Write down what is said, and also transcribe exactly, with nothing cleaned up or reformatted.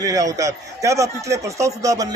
होतात. त्या बाबतीतले प्रस्ताव सुद्धा बनले.